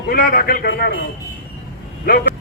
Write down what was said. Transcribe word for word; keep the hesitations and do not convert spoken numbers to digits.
गुन्हा दाखल करणार आहोत लवकर.